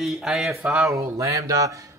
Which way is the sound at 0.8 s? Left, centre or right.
Right.